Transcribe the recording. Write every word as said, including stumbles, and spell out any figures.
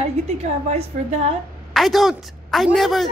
You think I have eyes for that? I don't. I never.